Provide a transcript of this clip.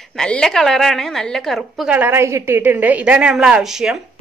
നല്ല കളറാണ്, നല്ല കറുപ്പ് കളറായി കിട്ടിയിട്ടുണ്ട്. ഇതാണ് നമ്മളെ ആവശ്യം.